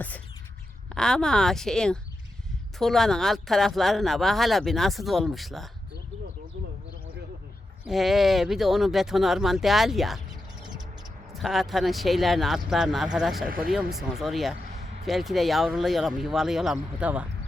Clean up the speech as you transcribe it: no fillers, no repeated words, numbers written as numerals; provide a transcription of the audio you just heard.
Ama şeyin tuğlanın alt taraflarına bak hala bir nasıl dolmuşlar. Doldular doldular. Ömer'in oraya Bir de onun beton orman değil ya. Tahtanın şeylerini altlarını arkadaşlar görüyor musunuz oraya? Belki de yavruluyorlar mı yuvalıyorlar mı o da var.